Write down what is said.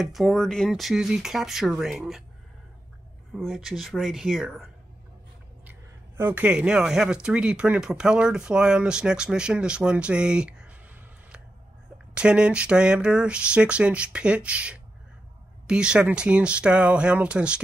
Forward into the capture ring, which is right here. Okay, now I have a 3D printed propeller to fly on this next mission. This one's a 10-inch diameter, 6-inch pitch, B-17 style Hamilton.